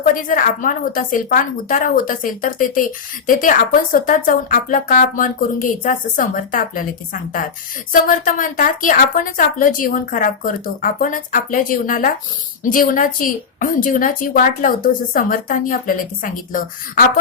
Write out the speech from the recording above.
पदी जर अपमान होत असेल, पान उतारा होत असेल, तर तेथे तेथे आपण स्वतःच जाऊन आपला का अपमान करून घ्यायचा, असं समर्थ आपल्याला ते सांगतात. समर्थ म्हणतात की आपणच आपलं जीवन खराब करतो, आपणच आपल्या जीवनाची वाट लावतो, असं समर्थांनी आपल्याला ते सांगितलं. आपण.